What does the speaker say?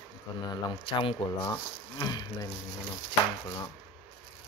Còn lòng trong của nó, đây là lòng trong của nó.